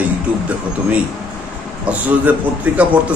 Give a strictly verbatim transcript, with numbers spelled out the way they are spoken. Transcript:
YouTube দেখো তুমি, অথচ যে পত্রিকা পড়তে।